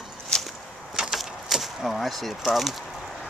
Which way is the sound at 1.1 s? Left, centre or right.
Centre.